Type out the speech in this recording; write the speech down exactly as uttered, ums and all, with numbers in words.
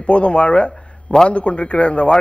எப்போதும் வாழ வாழ்ந்து கொண்டிருக்கிற இந்த வாழ்க்கை.